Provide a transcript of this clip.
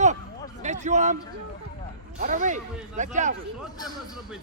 М'ячом! Горовий, затягуй. Що треба зробити?